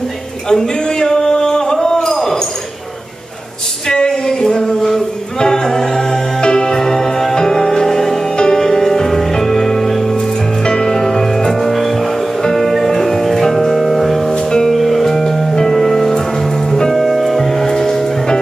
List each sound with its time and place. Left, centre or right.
0.5 s a sound: centre
3.9 s a sound: centre
6.4 s music: centre
10.6 s music: centre
14.3 s music: centre
14.7 s music: centre